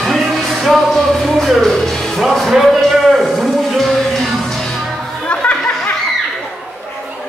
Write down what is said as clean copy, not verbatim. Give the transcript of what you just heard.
Willie Johnson Jr. from Fort New Jersey.